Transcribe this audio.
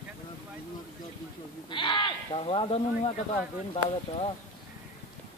चढ़वा दो नुनुआ के 10 दिन बावे तो।